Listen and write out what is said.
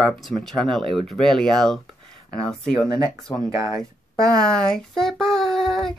To my channel, it would really help. And I'll see you on the next one, guys. Bye. Say bye.